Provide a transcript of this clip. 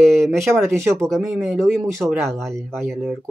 Me llama la atención porque a mí me lo vi muy sobrado al Bayer Leverkusen.